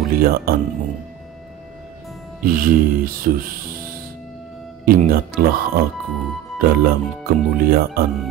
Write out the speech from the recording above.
Kemuliaan-Mu. Yesus, ingatlah aku dalam kemuliaan.